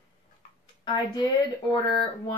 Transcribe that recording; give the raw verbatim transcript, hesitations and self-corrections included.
I did order one.